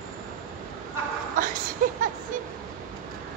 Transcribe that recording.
惜しい惜しい。